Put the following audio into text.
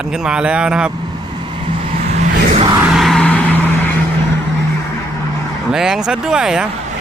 ขึ้นมาแล้วนะครับ แรงซะด้วยนะ